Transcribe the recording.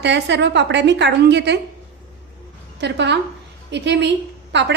त्या सर्व पापड्या मी काढून घेते. तर पहा, इथे मी पापड्या.